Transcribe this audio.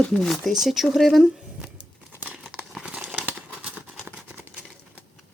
1000 гривень.